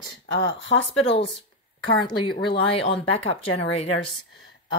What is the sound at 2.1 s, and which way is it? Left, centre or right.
Speech, left.